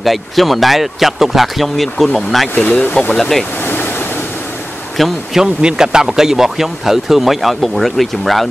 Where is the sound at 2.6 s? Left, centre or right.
Centre.